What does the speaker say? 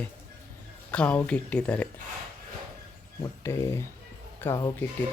ಕಾವುಗಿಟ್ಟಿದ್ದಾರೆ, ಮೊಟ್ಟೆ ಕಾವುಗಿಟ್ಟಿದ್ದಾರೆ.